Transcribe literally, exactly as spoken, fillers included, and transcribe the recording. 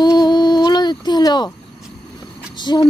Ô, lo tiền rồi. Chỉ.